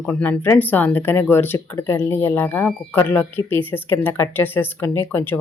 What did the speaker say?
అనుకుంటున్నాను friends. So అందుకనే గోరుచిక్కుడుకాయలని ఇలాగా కుక్కర్లోకి పీసెస్ కింద కట్ చేసేసుకుని కొంచెం.